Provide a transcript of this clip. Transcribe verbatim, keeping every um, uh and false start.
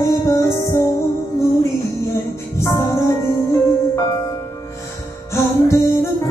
해봤어. 우리의 이 사랑은 안 되는.